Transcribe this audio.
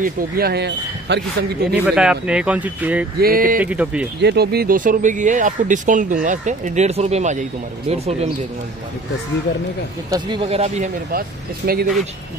ये टोपियाँ हैं, हर किस्म की टोपी। नहीं बताया आपने, ये कौन सी, ये कितने की टोपी है? ये टोपी 200 रुपये की है, आपको डिस्काउंट दूंगा इस पर, 150 रुपये में आ जाएगी तुम्हारे को, 150 रुपये में दे दूंगा तुम्हारे। तस्बीह करने का ये तस्बीह वगैरह भी है मेरे पास, इसमें की तो कुछ।